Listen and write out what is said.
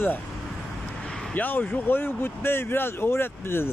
Ya şu koyun gütmeyi biraz öğret bize.